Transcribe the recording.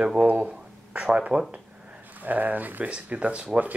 Tripod, and basically that's what